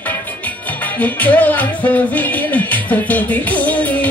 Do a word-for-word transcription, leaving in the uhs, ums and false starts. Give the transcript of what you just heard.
You know I'm for real, so tell me who do you